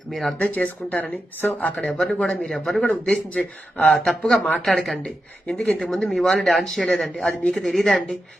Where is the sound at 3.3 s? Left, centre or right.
Left.